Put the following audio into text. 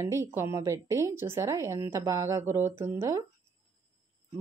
ఈ కొమ్మ పెట్టి చూసారా ఎంత బాగా గ్రోత్ ఉందో.